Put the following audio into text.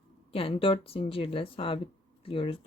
Yani 4 zincirle sabitliyoruz.